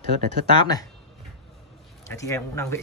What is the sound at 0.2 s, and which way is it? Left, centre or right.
Speech, right.